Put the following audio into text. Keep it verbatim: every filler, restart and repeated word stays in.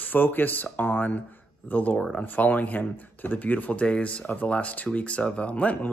Focus on the Lord, on following him through the beautiful days of the last two weeks of um, Lent. When